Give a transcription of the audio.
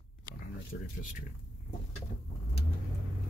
135th Street.